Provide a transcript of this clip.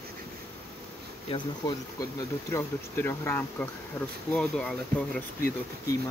Я знаходжу тако до 3-4 рамках розплоду, але того розпліду такий.